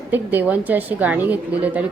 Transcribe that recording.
प्रत्येक देवांची अशी गाणी घेतलेली आहेत आणि.